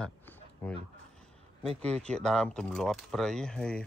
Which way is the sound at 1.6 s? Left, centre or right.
Centre.